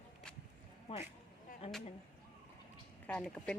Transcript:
ไม่ อันนี้ค่ะ นี่ก็เป็น